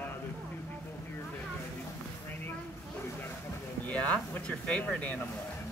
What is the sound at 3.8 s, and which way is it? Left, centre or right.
Speech, centre.